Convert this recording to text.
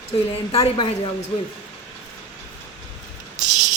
જોઈ લે, એને તારી પાસે જ આવું છે, બોલ.